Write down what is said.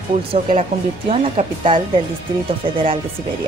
Impulso que la convirtió en la capital del Distrito Federal de Siberia.